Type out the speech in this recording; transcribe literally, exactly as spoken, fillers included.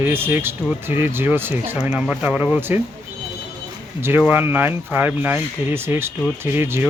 Three six two three zero six. আমি নাম্বারটা আবারও বলছি, zero one nine five nine three six two three zero.